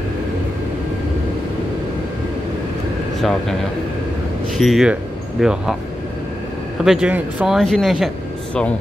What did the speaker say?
小朋友，7月6号，台北捷运松安新店线松。